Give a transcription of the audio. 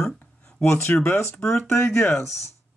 What's your best birthday guess?